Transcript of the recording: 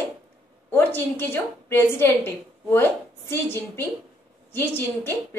और चीन के जो प्रेसिडेंट है वो है शी जिनपिंग, ये चीन के।